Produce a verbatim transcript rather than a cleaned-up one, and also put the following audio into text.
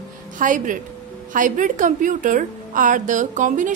Hybrid. Hybrid computer are the combination.